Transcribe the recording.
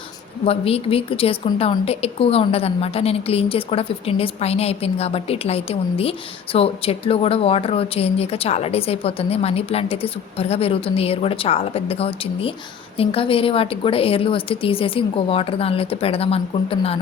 Week week చేసుకుంటా ఉంటే ఎక్కువగా ఉండదన్నమాట. నేను క్లీన్ చేసి కూడా 15 డేస్ పైనే అయిపోయింది కాబట్టి ఇట్లా అయితే ఉంది. సో చెట్లు కూడా వాటర్ చేంజ్ చేయక చాలా డేస్ అయిపోతుంది. మనీ ప్లాంట్ అయితే సూపర్గా పెరుగుతుంది. ఎయిర్ కూడా చాలా పెద్దగా వచ్చింది. ఇంకా వేరే వాటికి కూడా ఎయిర్లు వస్తే తీసేసి ఇంకో వాటర్ దానిలో అయితే పెడదాం అనుకుంటున్నాను.